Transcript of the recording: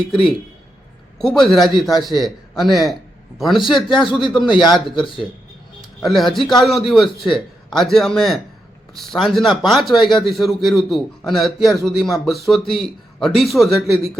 દીકરી ખૂબ જ રાજી થશે અને ભણશે ત્યાં સુધી તમને યાદ કરશે. એટલે હજી કાલનો દિવસ છે. આજે અમે સાંજના 5 વાગ્યાથી શરૂ કર્યું હતું અને અત્યાર સુધીમાં 200થી 250 જેટલી દીકરી.